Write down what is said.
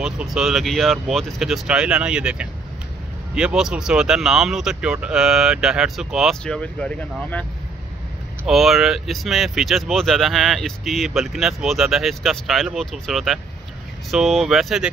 बहुत खूबसूरत लगी है और बहुत इसका जो स्टाइल है ना, ये देखें, ये बहुत खूबसूरत है। नाम लूँ तो डाइहात्सु कॉस्ट जो है इस गाड़ी का नाम है और इसमें फ़ीचर्स बहुत ज़्यादा हैं, इसकी बल्कीनेस बहुत ज़्यादा है, इसका स्टाइल बहुत खूबसूरत है। सो वैसे।